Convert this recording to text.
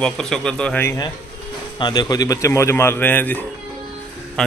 Walker shocker तो है ही है। हाँ देखो जी बच्चे मौज मार रहे हैं जी। हाँ।